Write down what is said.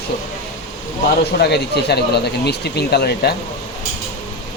1200 টাকায় দিচ্ছে এই শাড়িগুলো। দেখেন মিষ্টি পিঙ্ক কালার এটা।